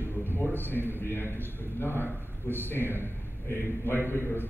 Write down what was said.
A report saying the reactors could not withstand a likely earthquake.